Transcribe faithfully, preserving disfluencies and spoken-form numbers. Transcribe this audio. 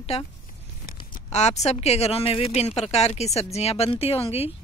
आप सबके घरों में विभिन्न प्रकार की सब्जियां बनती होंगी।